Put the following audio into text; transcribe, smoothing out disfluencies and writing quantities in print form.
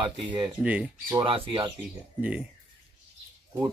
आती है जी। 84 आती है जी। कोट।